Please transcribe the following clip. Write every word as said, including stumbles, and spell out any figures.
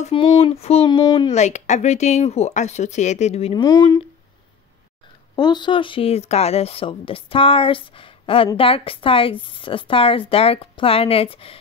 Moon, full moon, like everything who associated with moon. Also, she is goddess of the stars, uh, dark skies, stars, dark planets.